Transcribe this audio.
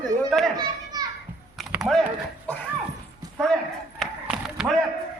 तळ्यात मळ्यात, तळ्यात मळ्यात.